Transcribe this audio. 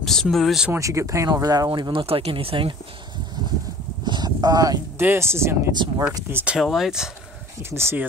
smooth, so once you get paint over that, it won't even look like anything. This is going to need some work. These tail lights, you can see